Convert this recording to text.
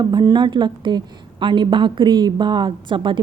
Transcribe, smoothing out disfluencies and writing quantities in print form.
भन्नाट लागते आणि भाकरी, भात, चपाती.